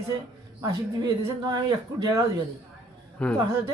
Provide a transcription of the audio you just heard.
মাসিক দিবে দিয়েছেন, তোমার আমি 1 কোটি টাকাও দিয়ে দিই। 10,000।